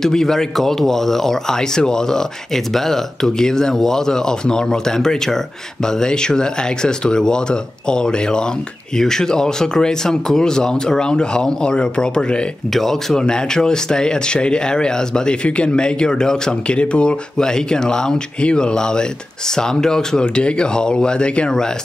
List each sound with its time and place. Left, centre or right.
0.0 s speech: centre
12.7 s speech: centre
13.2 s speech: centre